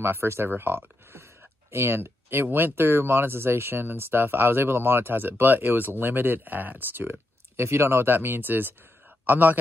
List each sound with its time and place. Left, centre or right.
0.0 s a man's voice: right